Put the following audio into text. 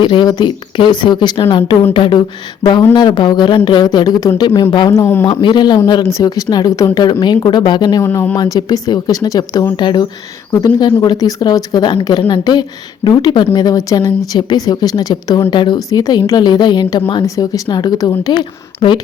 రేవతి శివకృష్ణను అంటూ ఉంటాడు. బాగున్నారా బావగారు అని రేవతి అడుగుతుంటే మేము బాగున్నామమ్మా, మీరెలా ఉన్నారని శివకృష్ణ అడుగుతూ ఉంటాడు. మేము కూడా బాగానే ఉన్నామమ్మా అని చెప్పి శివకృష్ణ చెప్తూ ఉంటాడు. వదిన గారిని కూడా తీసుకురావచ్చు కదా అని కిరణ్ అంటే డ్యూటీ పని మీద వచ్చానని చెప్పి శివకృష్ణ చెప్తూ ఉంటాడు. సీత ఇంట్లో లేదా ఏంటమ్మా అని శివకృష్ణ అడుగుతూ ఉంటే బయటికి.